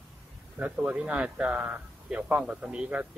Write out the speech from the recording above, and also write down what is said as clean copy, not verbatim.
และตัวที่น่าจะเกี่ยวข้องกับตัวนี้ก็